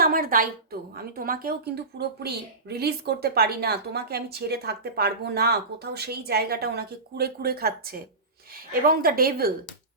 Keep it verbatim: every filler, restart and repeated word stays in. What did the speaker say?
আমার দায়িত্ব, আমি তোমাকেও কিন্তু পুরোপুরি রিলিজ করতে পারি না, তোমাকে আমি ছেড়ে থাকতে পারবো না। কোথাও সেই জায়গাটা ওনাকে কুড়ে কুড়ে খাচ্ছে। এবং the devil.